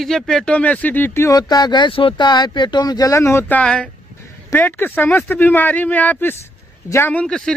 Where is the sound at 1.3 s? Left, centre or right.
Left.